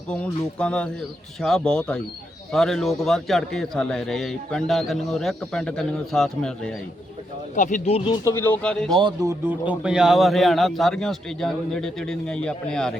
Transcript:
لوکاں دا اتشاہ بہت آ جی۔ سارے لوک ودھ چڑھ کے حصہ لے رہے آ جی۔ پنڈاں کنیوں، ہر اک پنڈ کنیوں ساتھ مل رہیا جی۔ کافی دور دور توں وی لوک آ رہے؟ بہت دور دور توں، پنجاب، ہریانہ، ساریاں سٹیجاں نیڑے تیڑے دیاں جی اپنے آ رہے۔